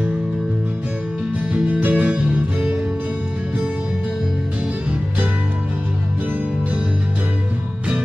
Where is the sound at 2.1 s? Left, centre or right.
Centre.